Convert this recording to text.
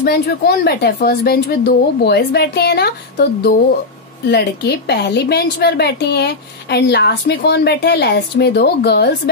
Bench पे कौन बैठा है? फर्स्ट बेंच पे दो बॉयज बैठे हैं ना, तो दो लड़के पहले बेंच पर बैठे हैं। एंड लास्ट में कौन बैठा है? लास्ट में दो गर्ल्स।